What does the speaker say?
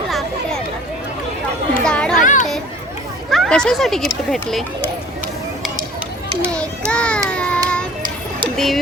लागते आता. जाड वाटते. कशासाठी गिफ्ट भेटले? मेकअप. देवी.